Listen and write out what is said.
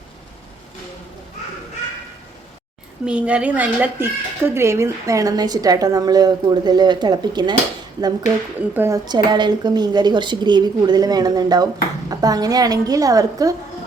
മീൻകറി നല്ല തിക്ക് ഗ്രേവി വേണമെന്ന് വെച്ചിട്ടാട്ടോ നമ്മൾ കൂടുതൽ തിളപ്പിക്കുന്നത്. നമുക്ക് ഇപ്പോൾ ചില ആളുകൾക്ക് മീൻകറി കുറച്ച് ഗ്രേവി കൂടുതൽ വേണമെന്നുണ്ടാവും. അപ്പോൾ അങ്ങനെയാണെങ്കിൽ അവർക്ക്